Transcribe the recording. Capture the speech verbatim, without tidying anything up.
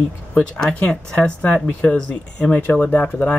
Which I can't test that because the M H L adapter that I